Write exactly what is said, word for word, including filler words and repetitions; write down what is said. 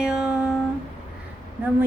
너무.